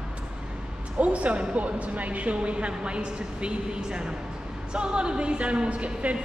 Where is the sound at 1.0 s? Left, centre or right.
Right.